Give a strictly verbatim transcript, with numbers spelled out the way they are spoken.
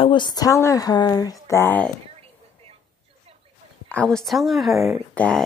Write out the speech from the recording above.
I was telling her that I was telling her that.